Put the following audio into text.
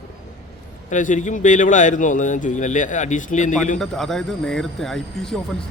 അല്ല, ശരിക്കും ബെയിലബിൾ ആയിരുന്നോ എന്ന് ഞാൻ ചോദിക്കുന്നത്. അല്ലേ അഡീഷണലി എന്തെങ്കിലും? പണ്ടത്തെ, അതായത് നേരത്തെ IPC offence.